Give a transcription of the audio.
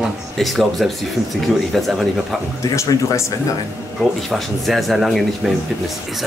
Ich glaube, selbst die 15 Kilo, ich werde es einfach nicht mehr packen. Digga, Schwenk, du reißt Wände ein. Bro, ich war schon sehr, sehr lange nicht mehr im Fitness. Ist